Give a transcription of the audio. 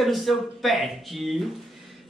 No seu pet.